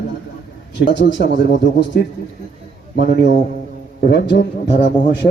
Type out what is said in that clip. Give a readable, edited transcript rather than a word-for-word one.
সেটা চলছে। আমাদের মধ্যে উপস্থিত মাননীয় রঞ্জন ধারা মহাশয়।